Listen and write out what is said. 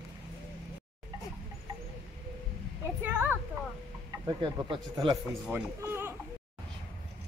Ja chcę o to. Czekaj, bo to ci telefon dzwoni.